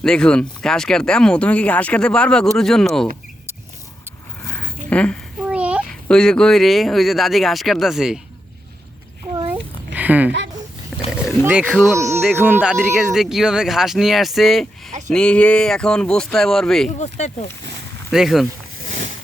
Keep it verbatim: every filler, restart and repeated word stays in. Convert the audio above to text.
দেখুন ঘাস কাটতে। আম্মু, তুমি কি ঘাস কাটতে পারবা গরুর জন্য? হ্যাঁ, ওই যে কই রে, ওই যে দাদি ঘাস কাটতেছে। হ্যাঁ, দেখুন দেখুন দাদির কাছ দিয়ে কিভাবে ঘাস নিয়ে আসছে, নিয়ে এখন বস্তায় ভরবে। দেখুন।